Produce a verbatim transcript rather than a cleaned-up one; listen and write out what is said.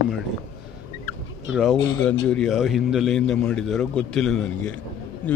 ಮಾಡಿ. ರಾಹುಲ್ ಗಾಂಧಿಯವರು ಯಾವ ಹಿನ್ನೆಲೆಯಿಂದ ಮಾಡಿದಾರೋ ಗೊತ್ತಿಲ್ಲ ನನಗೆ. ನೀವು.